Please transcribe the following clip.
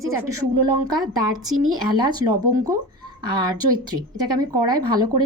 চারটে শুকনো লঙ্কা, দারচিনি, এলাচ, লবঙ্গ আর জয়িত্রী। এটাকে আমি কড়াই ভালো করে।